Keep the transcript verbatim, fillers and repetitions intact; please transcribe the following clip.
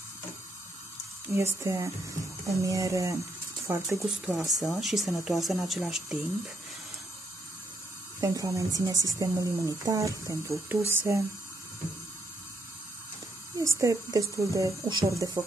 Este o miere foarte gustoasă și sănătoasă în același timp, pentru a menține sistemul imunitar, pentru tuse. Este destul de ușor de făcut.